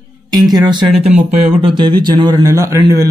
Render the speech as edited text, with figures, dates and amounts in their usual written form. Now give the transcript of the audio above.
ఇంక ఈరోజు డేట్ అయితే 31వ తేదీ జనవరి నెల 2000.